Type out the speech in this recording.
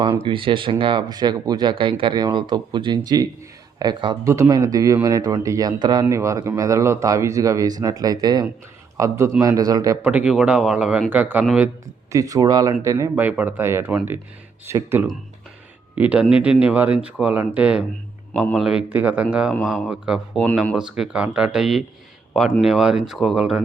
స్వామికి విశేషంగా అభిషేక పూజ కైంకర్యములతో పూజించి ఆ యొక్క అద్భుతమైన దివ్యమైనటువంటి యంత్రాన్ని వారికి మెదడులో తావీజుగా వేసినట్లయితే అద్భుతమైన రిజల్ట్. ఎప్పటికీ కూడా వాళ్ళ వెంక కనువెత్తి చూడాలంటేనే భయపడతాయి అటువంటి శక్తులు. వీటన్నిటిని నివారించుకోవాలంటే మమ్మల్ని వ్యక్తిగతంగా మా యొక్క ఫోన్ నెంబర్స్కి కాంటాక్ట్ అయ్యి వాటిని నివారించుకోగలరని.